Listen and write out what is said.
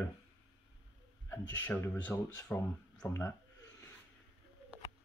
And just show the results from that.